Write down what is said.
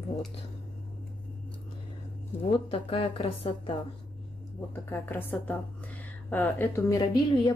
Вот. Вот такая красота. Вот такая красота. Эту мирабилию я